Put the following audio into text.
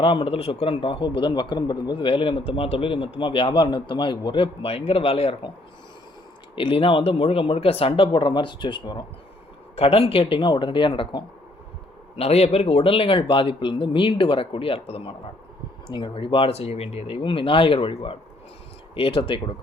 6ஆம் இடத்துல சுக்கிரன், ராகு, புதன் வக்கரம் பெறும்போது வேலை நிமித்தமாக, தொழில் நிமித்தமாக, வியாபார நிமித்தமாக ஒரே பயங்கர வேலையாக இருக்கும். இல்லைன்னா வந்து முழுக்க முழுக்க சண்டை போடுற மாதிரி சுச்சுவேஷன் வரும். கடன் கேட்டிங்கன்னா உடனடியாக நடக்கும். நிறைய பேருக்கு உடல்நிலைகள் பாதிப்பிலிருந்து மீண்டு வரக்கூடிய அற்புதமான நாள். நீங்கள் வழிபாடு செய்ய வேண்டிய தெய்வம் விநாயகர் வழிபாடு ஏற்றத்தை கொடுக்கும்.